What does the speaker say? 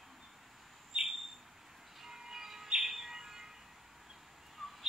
(no speech)